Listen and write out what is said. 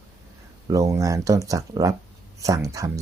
โรงงานต้นสักรับสั่งทำ